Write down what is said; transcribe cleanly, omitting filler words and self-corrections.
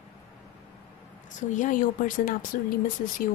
So yeah, your person absolutely misses you.